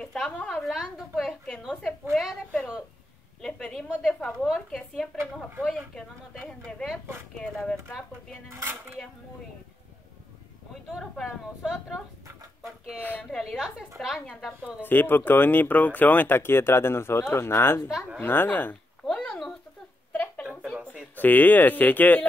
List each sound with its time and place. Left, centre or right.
0.0 s a woman's voice: centre
0.7 s speech: centre
3.3 s a woman's voice: centre
8.5 s dishes: right
10.7 s speech: centre
13.0 s speech: left
13.4 s speech: centre
14.8 s speech: left
17.8 s speech: centre
18.2 s speech: left
19.0 s a sound: centre
20.1 s a sound: left
21.2 s speech: left